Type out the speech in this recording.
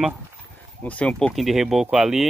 Não sei, um pouquinho de reboco ali.